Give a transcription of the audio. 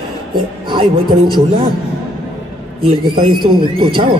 Ay, güey, está bien chula. Y el que está ahí es tu chavo.